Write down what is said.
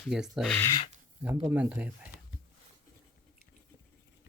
이겠어요. 한 번만 더 해봐요.